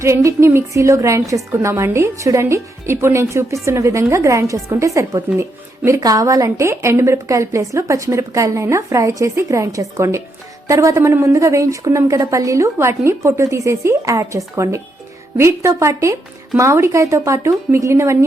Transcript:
రెండింటిని మిక్సీలో గ్రైండ్ చేసుకుందామండి. చూడండి, ఇప్పుడు నేను చూపిస్తున్న విధంగా గ్రైండ్ చేసుకుంటే సరిపోతుంది. మీరు కావాలంటే ఎండుమిరపకాయల ప్లేస్లో పచ్చిమిరపకాయలనైనా ఫ్రై చేసి గ్రైండ్ చేసుకోండి. తర్వాత మనం ముందుగా వేయించుకున్నాం కదా పల్లీలు, వాటిని పొట్టు తీసేసి యాడ్ చేసుకోండి. వీటితో పాటే మామిడికాయతో పాటు మిగిలినవన్నీ